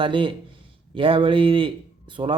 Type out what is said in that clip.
आले. यावेळी सोलापूर.